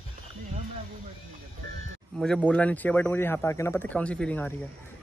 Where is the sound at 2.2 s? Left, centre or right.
Centre.